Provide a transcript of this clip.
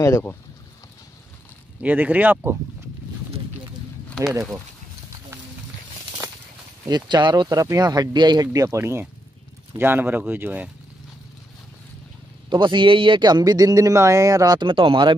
ये देखो, ये दिख रही है आपको, ये देखो, ये चारों तरफ यहाँ हड्डियाँ ही हड्डियाँ पड़ी हैं जानवरों की जो है। तो बस यही है कि हम भी दिन दिन में आए हैं, रात में तो हमारा।